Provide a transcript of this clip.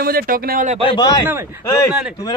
मुझे ठोकने वाला है भाई, ठोकना भाई, ठोकना नहीं।